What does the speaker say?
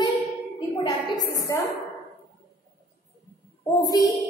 Reproductive system, ovary.